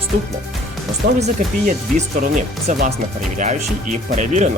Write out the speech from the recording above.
Наступне. В основі ЗКП є дві сторони: це власне перевіряючий і перевірено.